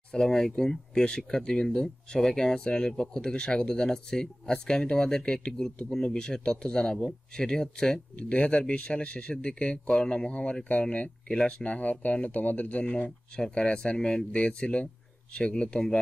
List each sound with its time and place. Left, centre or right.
0.1 s speech: centre
8.2 s speech: left
13.4 s speech: centre